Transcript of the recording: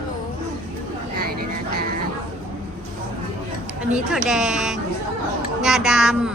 ได้เลยนะคะ อันนี้ถั่วแดง งาดำ